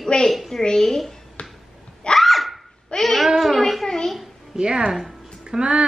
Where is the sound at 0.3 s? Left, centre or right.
Centre.